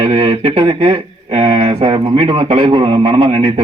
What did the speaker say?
திட்டத்துக்கு மீண்டும் தலைவர் மனமாக நினைத்து.